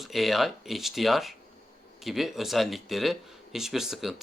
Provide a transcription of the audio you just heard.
AI, HDR gibi özellikleri hiçbir sıkıntı.